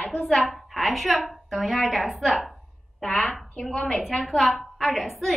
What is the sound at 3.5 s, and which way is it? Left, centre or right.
Speech, left.